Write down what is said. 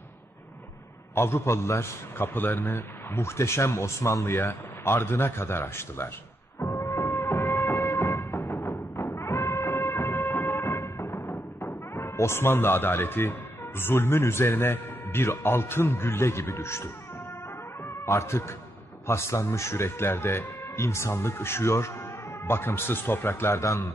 Avrupalılar kapılarını muhteşem Osmanlı'ya ardına kadar açtılar. Osmanlı adaleti zulmün üzerine bir altın gülle gibi düştü. Artık paslanmış yüreklerde insanlık ışıyor, bakımsız topraklardan.